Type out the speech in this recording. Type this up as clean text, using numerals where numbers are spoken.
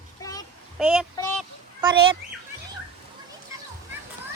เป็ด เป็ด เปรต